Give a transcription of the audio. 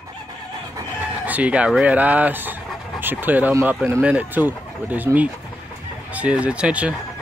See, he got red eyes. Should clear them up in a minute too with this meat. See his attention?